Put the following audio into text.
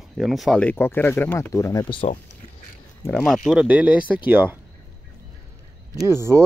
Eu não falei qual que era a gramatura, né, pessoal? A gramatura dele é esse aqui, ó.